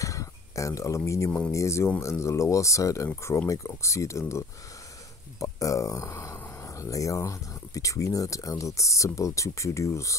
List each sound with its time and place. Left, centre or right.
0.0 s a sound: left
1.5 s speech: left
5.4 s speech: left